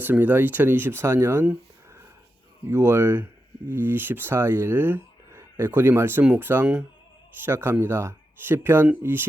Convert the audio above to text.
2024년 6월 24일 고디 말씀 묵상 시작합니다. 시편.